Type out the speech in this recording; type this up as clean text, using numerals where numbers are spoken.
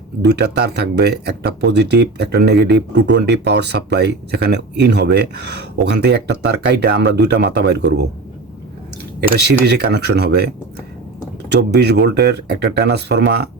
দুইটা তার থাকবে, একটা পজিটিভ একটা negative. 220 power supply যেখানে ইন হবে, ওখান থেকে একটা তার কাইটা আমরা দুইটা মাথা বাইর করব। এটা সিরিজে কানেকশন হবে। 24 ভোল্টের একটা ট্রান্সফরমার।